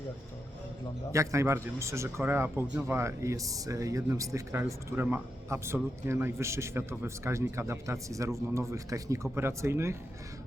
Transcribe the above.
Jak to wygląda? Jak najbardziej. Myślę, że Korea Południowa jest jednym z tych krajów, które ma absolutnie najwyższy światowy wskaźnik adaptacji zarówno nowych technik operacyjnych,